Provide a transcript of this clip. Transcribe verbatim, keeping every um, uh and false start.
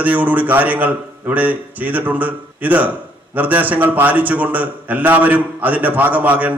യോടുകൂടി കാര്യങ്ങൾ ഇവിടെ ചെയ്തിട്ടുണ്ട്. ഇത് നിർദ്ദേശങ്ങൾ പാലിച്ചുകൊണ്ട് എല്ലാവരും അതിന്റെ ഭാഗമാകേണ്ട.